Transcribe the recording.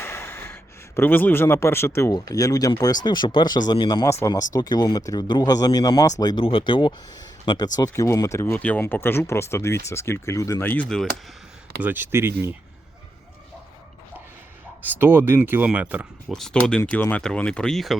Привезли вже на перше ТО. Я людям пояснив, що перша заміна масла на 100 км, друга заміна масла і друге ТО на 500 км. І от я вам покажу, просто дивіться, скільки люди наїздили за 4 дні. 101 кілометр. От 101 кілометр вони проїхали.